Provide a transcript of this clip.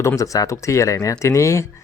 อุดมศึกษาทุกที่อะไรเนี้ยทีนี้